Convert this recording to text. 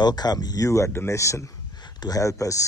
Welcome your donation to help us.